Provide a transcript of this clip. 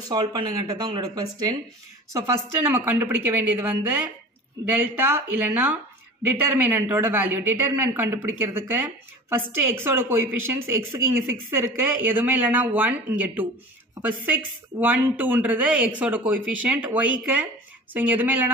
Solve பண்ணுங்கன்றது தான் உங்களோட question. So first நம்ம கண்டுபிடிக்க வேண்டியது வந்து டெல்டா இல்லைன்னா டிட்டர்மினண்ட்டோட வேல்யூ. டிட்டர்மினன்ட் கண்டுபிடிக்கிறதுக்கு ஃபஸ்ட்டு எக்ஸோட கோஎஃபிஷியன்ஸ், எக்ஸுக்கு இங்கே 6 இருக்குது, எதுவுமே இல்லைன்னா 1, இங்கே 2. அப்போ 6 1 2ன்றது எக்ஸோட கோஎஃபிஷியன்ட். ஒய்க்கு ஸோ இங்கே எதுவுமே இல்லைன்னா